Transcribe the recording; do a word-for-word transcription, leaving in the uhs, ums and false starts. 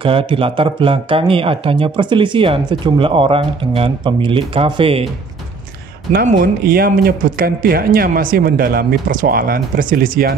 Dilatar belakangi adanya perselisihan sejumlah orang dengan pemilik kafe. Namun, ia menyebutkan pihaknya masih mendalami persoalan perselisihan.